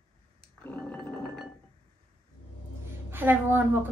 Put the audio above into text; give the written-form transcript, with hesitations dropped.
Hello everyone, welcome